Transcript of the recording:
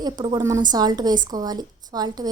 ఎప్పుడు కూడా మనం సాల్ట్ వేసుకోవాలి. సాల్ట్.